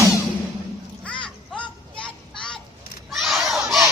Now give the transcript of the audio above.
5 6 7 8